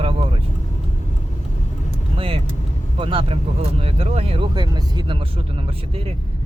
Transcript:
Праворуч. Ми по напрямку головної дороги рухаємось згідно маршруту номер 4.